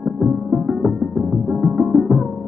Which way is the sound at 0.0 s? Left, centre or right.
Centre.